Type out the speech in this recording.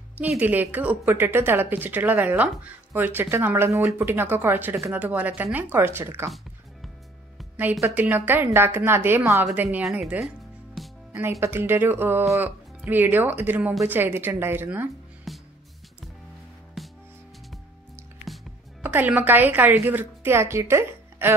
ഇനി ഇതിലേക്ക് ഉപ്പിട്ടിട്ട് തിളപ്പിച്ചിട്ടുള്ള വെള്ളം ഒഴിച്ചിട്ട് നമ്മൾ നൂൽപുട്ടിനൊക്കെ കുഴച്ചെടുക്കുന്നത് പോലെ തന്നെ കുഴച്ചെടുക്കാം. നെയ്പ്പത്തിലിനൊക്കെ ഉണ്ടാക്കുന്ന അതേ മാവ് തന്നെയാണ് ഇത്. നെയ്പ്പത്തിന്റെ ഒരു വീഡിയോ ഇതിനു മുമ്പ് ചെയ്തിട്ടുണ്ടായിരുന്നു. അപ്പോൾ കല്ലുമ്മക്കായ കഴുകി വൃത്തിയാക്കിയിട്ട്